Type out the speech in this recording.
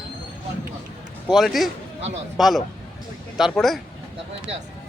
Quality ভালো। তারপরে? তারপরে এটা আছে।